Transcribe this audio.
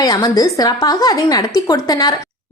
அமர்ந்து சிறப்பாக அதை நடத்தி கொடுத்தனர்.